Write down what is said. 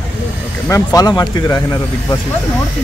Okay ma'am, follow ಮಾಡ್ತಿದ್ದೀರಾ ಏನಾದ್ರು big boss? ನೋಡ್ತೀನಿ.